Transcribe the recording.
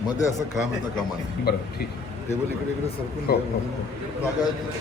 मध्ये असं खाम येता कामा नये. बरं, ठीक. टेबल इकडे इकडे सरकून घ्या, म्हणजे जागा आहे.